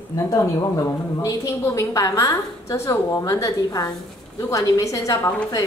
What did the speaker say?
难道你忘了我们了吗？你听不明白吗？这是我们的地盘，如果你没先交保护费，